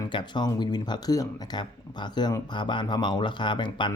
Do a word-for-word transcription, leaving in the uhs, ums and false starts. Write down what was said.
กับช่องวินวินพระเครื่องนะครับพระเครื่องพาบ้านพาเหมาราคาแบ่งปัน